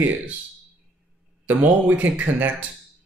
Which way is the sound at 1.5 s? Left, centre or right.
Right.